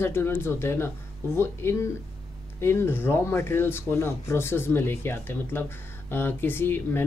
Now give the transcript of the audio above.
Settlements होते हैं ना, वो इन रॉ मटेरियल्स को ना प्रोसेस में लेके आते हैं। मतलब किसी।